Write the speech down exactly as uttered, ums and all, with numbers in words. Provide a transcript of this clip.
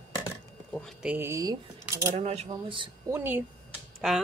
Cortei. Agora, nós vamos unir, tá?